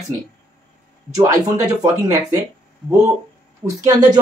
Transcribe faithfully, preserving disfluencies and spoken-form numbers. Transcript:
में जो आईफोन का जो फोर्टीन मैक्स है वो उसके अंदर जो।